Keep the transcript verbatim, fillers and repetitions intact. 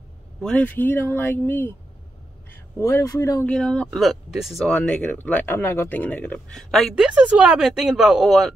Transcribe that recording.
What if he don't like me? What if we don't get along? Look, this is all negative. Like, I'm not gonna think negative. Like, this is what I've been thinking about all.